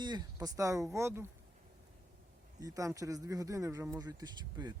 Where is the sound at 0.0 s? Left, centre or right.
Centre.